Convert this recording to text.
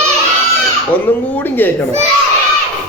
ഒന്നും കൂടി കേൾക്കണം.